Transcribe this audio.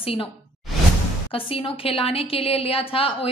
Casino खिलाने के लिए लिया था।